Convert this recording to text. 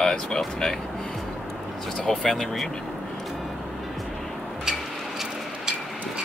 As well tonight. It's just a whole family reunion.